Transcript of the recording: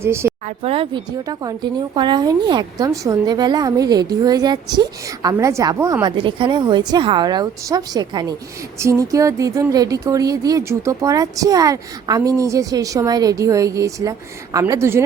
যে তারপর আর ভিডিওটা কন্টিনিউ করা হয়নি। একদম সন্ধেবেলা আমি রেডি হয়ে যাচ্ছি, আমরা যাব, আমাদের এখানে হয়েছে হাওড়া উৎসব, সেখানে চিনিকেও দিদুন রেডি করিয়ে দিয়ে জুতো পরাচ্ছে, আর আমি নিজে সেই সময় রেডি হয়ে গিয়েছিলাম। আমরা দুজনে।